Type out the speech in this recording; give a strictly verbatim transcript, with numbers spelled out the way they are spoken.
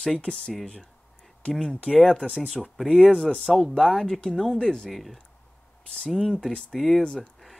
Sei que seja, que me inquieta sem surpresa, saudade que não deseja. Sim, tristeza.